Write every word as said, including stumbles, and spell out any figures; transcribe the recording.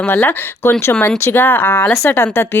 వల్ల కొంచెం మంచిగా ఆ అలసట అంతా.